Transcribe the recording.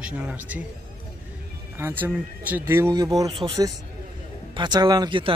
Mashinalarchi ancha muncha devoga borib solsangiz pachaqlanib ketadi.